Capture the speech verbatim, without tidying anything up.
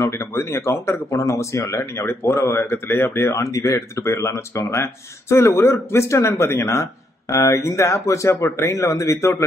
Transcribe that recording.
அப்படின்னும் போது நீங்க கவுண்டருக்கு போகணும்னு அவசியம் இல்லை. நீங்க அப்படியே போற வேகத்திலேயே அப்படியே ஆன் the வே எடுத்துட்டு போயிடலாம்னு வச்சுக்கோங்களேன். ஸோ இதுல ஒரே ஒரு ட்விஸ்ட் என்னன்னு பாத்தீங்கன்னா, இந்த ஆப் வச்சு அப்போ ட்ரெயின்ல வந்து வித்தவுட்.